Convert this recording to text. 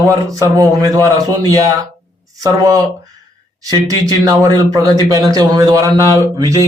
सर्व उमेदवार असून या सर्व शिट्टी चिन्हावरील प्रगती पॅनलच्या उमेदवारांना विजयी.